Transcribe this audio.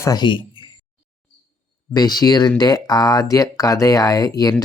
സഹി. ബഷീറിന്റെ ആദ്യ കഥയായ എന്റെ.